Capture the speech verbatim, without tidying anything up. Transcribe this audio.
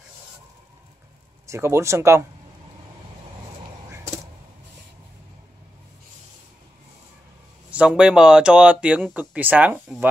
Chỉ có bốn xương cong. Dòng bê em cho tiếng cực kỳ sáng và.